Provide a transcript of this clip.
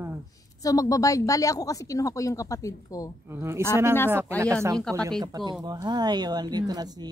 So magbabayad. Bali ako kasi kinuha ko yung kapatid ko. Isa na sa Pinasok, ayun, yung kapatid ko. Mo. Hi, oh, andito na si